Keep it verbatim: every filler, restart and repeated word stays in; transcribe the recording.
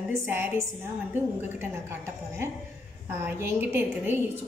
வந்து சாரீஸ்லாம் வந்து உங்ககிட்ட நான் காட்ட போகிறேன். என்கிட்ட இருக்குது.